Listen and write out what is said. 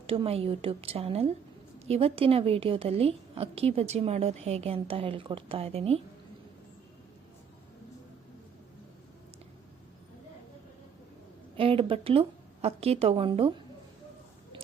To my YouTube channel. ಇವತ್ತಿನ ವಿಡಿಯೋದಲ್ಲಿ ಅಕ್ಕಿ ಬಜ್ಜಿ ಮಾಡೋದು ಹೇಗೆ ಅಂತ ಹೇಳ್ಕೊಡ್ತಾ ಇದ್ದೀನಿ. 2 ಬಟ್ಲು ಅಕ್ಕಿ ತಗೊಂಡು.